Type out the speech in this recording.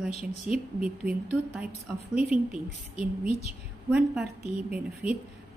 Relationship between two types of living things in which one party benefit.